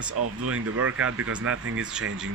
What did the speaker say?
Of doing the workout because nothing is changing.